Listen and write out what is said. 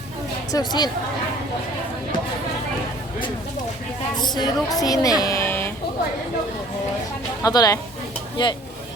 ຊື້ລູກຊີ້ນ ซื้อลูกชิ้นแหน่ เอาตัวไหนเย้ย